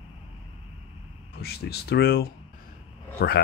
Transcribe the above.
Push these through. Perhaps.